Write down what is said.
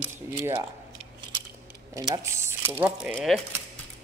Yeah. And that's Scruffy.